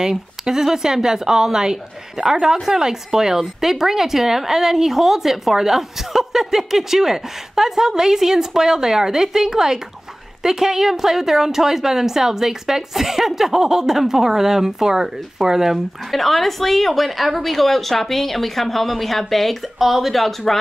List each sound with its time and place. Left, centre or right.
0.0 s speech: centre